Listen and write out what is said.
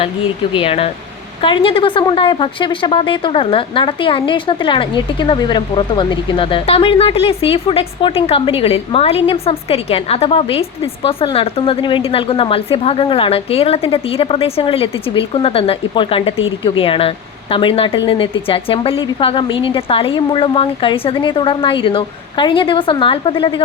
നൽകിയിരിക്കുകയാണ്. കഴിഞ്ഞ ദിവസമുണ്ടായ ഭക്ഷ്യവിഷബാധയെ തുടർന്ന് നടത്തിയ അന്വേഷണത്തിലാണ് ഞെട്ടിക്കുന്ന വിവരം പുറത്തു വന്നിരിക്കുന്നത്. തമിഴ്നാട്ടിലെ sea food exporting കമ്പനികളിൽ മാലിന്യം സംസ്കരിക്കാൻ അഥവാ വേസ്റ്റ് ഡിസ്പോസൽ നടത്തുന്നതിന് വേണ്ടി നൽകുന്ന മത്സ്യഭാഗങ്ങളാണ് കേരളത്തിന്റെ തീരപ്രദേശങ്ങളിൽ എത്തിച്ച് വിൽക്കുന്നതെന്ന് ഇപ്പോൾ കണ്ടെത്തിയിരിക്കുകയാണ്. തമിഴ്നാട്ടിൽ നിന്നെത്തിച്ച ചെമ്പല്ലി വിഭാഗം മീനിന്റെ തലയും മുള്ളും വാങ്ങി കഴിച്ചതിനെ തുടർന്നായിരുന്നു കഴിഞ്ഞ ദിവസം 40-ലധികം.